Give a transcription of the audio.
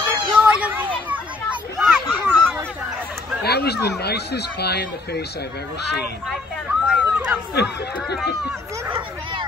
That was the nicest pie in the face I've ever seen.